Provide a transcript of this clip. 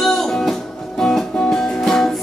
(no speech)